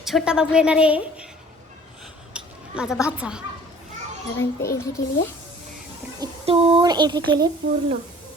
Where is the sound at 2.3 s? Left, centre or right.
Centre.